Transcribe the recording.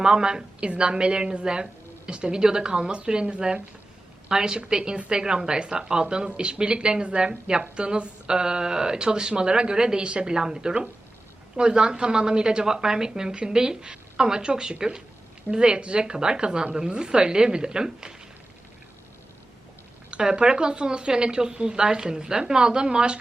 Tamamen izlenmelerinize, işte videoda kalma sürenize, aynı şekilde Instagram'daysa aldığınız işbirliklerinize, yaptığınız çalışmalara göre değişebilen bir durum. O yüzden tam anlamıyla cevap vermek mümkün değil. Ama çok şükür bize yetecek kadar kazandığımızı söyleyebilirim. Para konusunu nasıl yönetiyorsunuz derseniz de aldığım maaş.